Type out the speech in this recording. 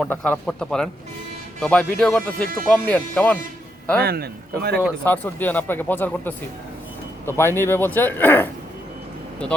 মনটা খারাপ করতে পারেন। তো ভাই, ভিডিও করতেছি, একটু কম নিয়েন, কেমন? হ্যাঁ, একটু ছাড় ছুট দিয়েন, আপনাকে প্রচার করতেছি। তো ভাই নিবে বলছে। তো।